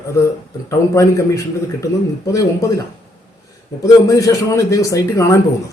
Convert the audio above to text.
അത് town planning കമ്മീഷന്റെ കിട്ടുന്നത് 30/9-ലാണ്. 30/9-ന് ശേഷമാണ് ഇദ്ദേഹം സൈറ്റ് കാണാൻ പോകുന്നത്.